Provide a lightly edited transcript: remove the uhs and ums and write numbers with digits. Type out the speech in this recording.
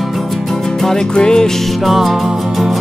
Hare Krishna.